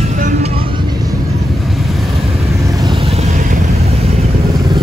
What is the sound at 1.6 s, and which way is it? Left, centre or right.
Vehicle, centre.